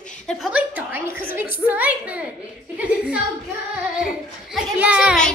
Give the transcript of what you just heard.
They're probably dying because of excitement. Because it's so good. Like, yeah.